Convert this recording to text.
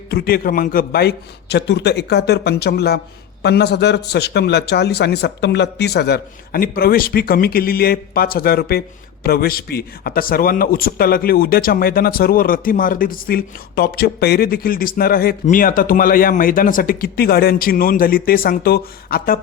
तृतीय क्रमांक बाईक, चतुर्थ 71, पंचमला 50,000, षष्टमला 40 आणि सप्तमला 30,000. आणि प्रवेश फी कमी केलेली आहे, 5,000 रुपये प्रवेश फी. आता सर्वांना उत्सुकता लागली, उद्याच्या मैदानात सर्व रथी महारथी दिसतील, टॉपचे पैरे देखील दिसणार आहेत. मी आता तुम्हाला या मैदानासाठी किती गाड्यांची नोंद झाली ते सांगतो. आता.